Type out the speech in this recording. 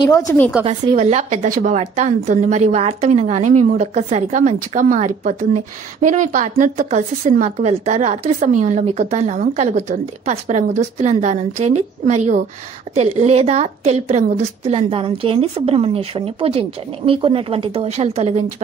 ఈ రోజు మీకు ఒక స్త్రీ వల్ల పెద్ద శుభవార్త అందుతుంది. మరి వార్త వినగానే మీ మూడొక్కసారిగా మంచిగా మారిపోతుంది. మీరు మీ పార్ట్నర్తో కలిసి సినిమాకు వెళ్తారు. రాత్రి సమయంలో మీకు ధనలాభం కలుగుతుంది. పసుపు రంగు దుస్తులను దానం చేయండి మరియు లేదా తెలుపు రంగు దుస్తులను దానం చేయండి. సుబ్రహ్మణ్యేశ్వరిని పూజించండి. మీకున్నటువంటి దోషాలు తొలగించ.